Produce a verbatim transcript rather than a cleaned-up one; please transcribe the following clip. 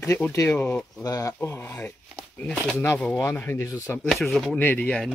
Little deal there. All right. And this was another one. I think this was some. This was about near the end.